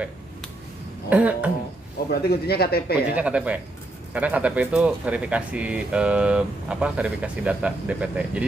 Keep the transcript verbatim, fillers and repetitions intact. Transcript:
Oh, oh berarti kuncinya K T P ya? Kuncinya K T P. Karena K T P itu verifikasi eh, apa? Verifikasi data D P T. Jadi